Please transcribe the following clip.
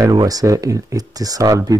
وسائل اتصال.